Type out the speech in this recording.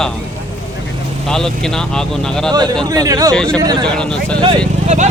ತಾಲೂಕಿನ ಹಾಗೂ ನಗರದಾದ್ಯಂತ ವಿಶೇಷ ಪೂಜೆಗಳನ್ನು ಸಲ್ಲಿಸಿ.